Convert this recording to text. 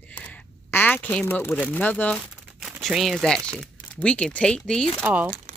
I came up with another transaction. We can take these off.